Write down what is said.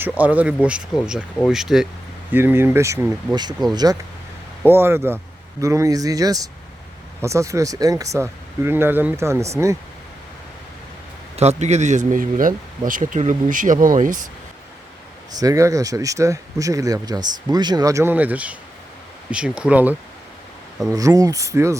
Şu arada bir boşluk olacak. O işte 20-25 günlük boşluk olacak. O arada durumu izleyeceğiz. Hasat süresi en kısa ürünlerden bir tanesini tatbik edeceğiz mecburen. Başka türlü bu işi yapamayız. Sevgili arkadaşlar, işte bu şekilde yapacağız. Bu işin raconu nedir? İşin kuralı. Yani rules diyoruz.